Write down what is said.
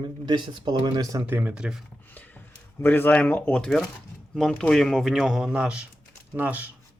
10,5 см. Вирізаємо отвір, монтуємо в нього наш.